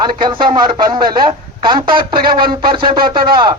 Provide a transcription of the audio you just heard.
ನಾನು ಕೆಲಸ ಮಾಡಿ ಬಂದ್ಮೇಲೆ ಕಾಂಟ್ರಾಕ್ಟರ್ಗೆ 1% ಹೋಗ್ತದ.